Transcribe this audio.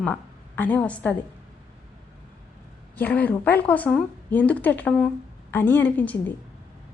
అనే వస్తుంది. 20 రూపాయల కోసం ఎందుకు తిట్టడము అని అనిపించింది.